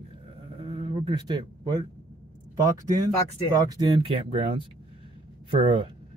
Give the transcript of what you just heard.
We're going to stay at what? Fox Den? Fox Den. Fox Den Campgrounds for a